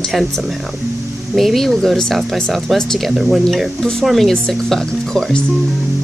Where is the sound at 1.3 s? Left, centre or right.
Centre.